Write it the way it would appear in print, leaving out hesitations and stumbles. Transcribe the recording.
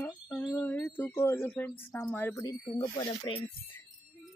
தூக்கம் வருது ஃப்ரெண்ட்ஸ். நான் மறுபடியும் தூங்க போகிறேன் ஃப்ரெண்ட்ஸ்.